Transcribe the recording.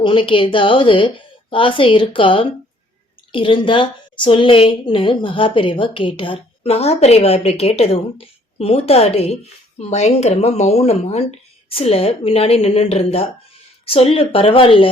உனக்கு ஏதாவது ஆசை இருக்கா? இருந்தா சொல்லேன்னு மகாபெரிவா கேட்டார். மகாபெரிவா இப்படி கேட்டதும் மூத்தாடி பயங்கரமா மௌனமா சில வினாடி நின்றுட்டு இருந்தா. சொல்லு, பரவாயில்ல.